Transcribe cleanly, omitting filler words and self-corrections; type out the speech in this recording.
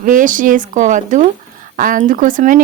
Waste చేసుకోవద్దు. అందుకోసమే.